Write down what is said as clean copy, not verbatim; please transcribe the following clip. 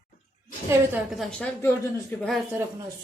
Evet arkadaşlar, gördüğünüz gibi her tarafına